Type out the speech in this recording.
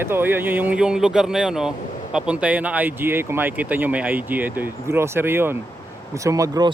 Ito, yun, yung lugar na yun, oh. Papunta yun ng IGA. Kung makikita nyo, may IGA doon. Grocery yun. Gusto mo mag-grocery.